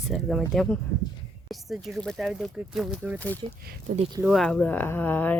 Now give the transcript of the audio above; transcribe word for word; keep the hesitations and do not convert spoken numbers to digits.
ગમે તેમ. તો જીરું બતાવી દઉં કે કેવડું કેવડું થઈ છે. તો દેખી લો, આવડે આ.